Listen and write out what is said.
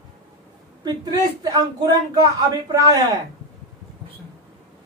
पितृस्थ अंकुरण का अभिप्राय है।